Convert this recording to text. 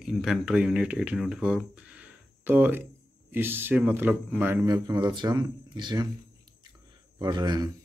Infantry unit 1824। तो इससे मतलब माइंड मैप की मदद से हम इसे पढ़ रहे हैं।